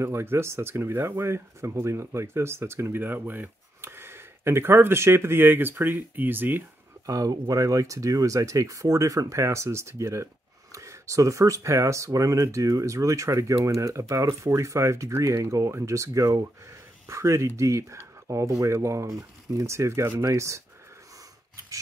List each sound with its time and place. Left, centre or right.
0.0 s speech: right
7.1 s speech: right